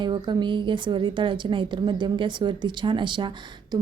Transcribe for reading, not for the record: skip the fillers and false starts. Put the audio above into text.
व कमी गॅसवरती तळायचे नाही, तर मध्यम गॅसवरती छान अशा.